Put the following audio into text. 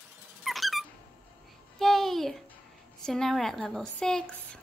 Yay! So now we're at level 6.